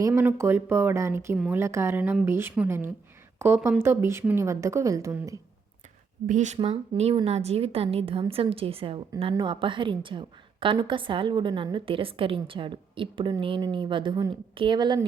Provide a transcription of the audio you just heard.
ప్రేమను కోల్పోవడానికి మూల కారణం భీష్ముడని కోపంతో భీష్ముని వద్దకు వెళ్తుంది. భీష్మ, నీవు నా జీవితాన్ని ధ్వంసం చేశావు, నన్ను అపహరించావు. కనుక శాల్వుడు నన్ను తిరస్కరించాడు. ఇప్పుడు నేను నీ వధువుని. కేవలం.